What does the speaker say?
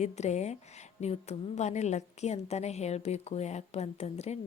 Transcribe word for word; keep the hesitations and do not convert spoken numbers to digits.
ಇದ್ದರೆ ನೀವು ತುಂಬಾ ಲಕ್ಕಿ ಅಂತಲೇ ಹೇಳಬೇಕು. ಯಾಕಪ್ಪ ಅಂತಂದರೆ.